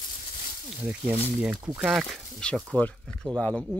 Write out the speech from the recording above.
Ezek ilyen kukák, és akkor megpróbálom.